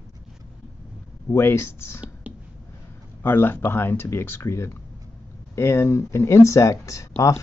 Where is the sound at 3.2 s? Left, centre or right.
Left.